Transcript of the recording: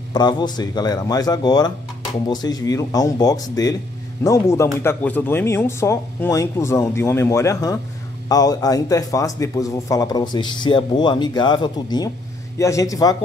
Para vocês, galera. Mas agora, como vocês viram, a unboxing dele não muda muita coisa do M1, só uma inclusão de uma memória RAM, a interface, depois eu vou falar para vocês se é boa, amigável, tudinho. E a gente vai.